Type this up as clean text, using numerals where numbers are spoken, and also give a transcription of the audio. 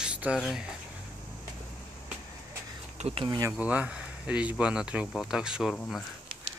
Старый. Тут у меня была резьба на трех болтах сорвана.